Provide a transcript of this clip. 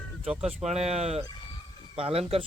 ચોક્કસપણે પાલન કરશું.